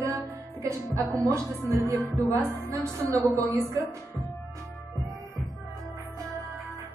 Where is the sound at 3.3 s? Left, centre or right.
Right.